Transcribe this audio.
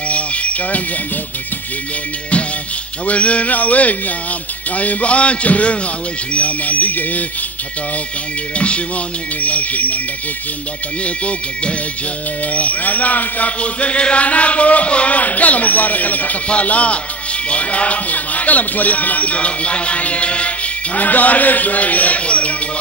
Kaenza mboka zijilonea. Na wene na wenya, na imba nchere na we shinyama ndige. Hata ukangira shimoni ila shimanda kutsimba kaniko gwegweje. Kala mkakuzengera na koko. Kala muvara, kala sakapala. Kala mutwari ya kana kidola gutaka. Ndare.